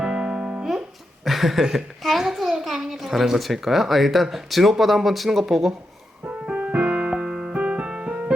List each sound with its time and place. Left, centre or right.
0.0 s music: centre
1.2 s a child's voice: centre
6.4 s keyboard: centre
7.5 s music: right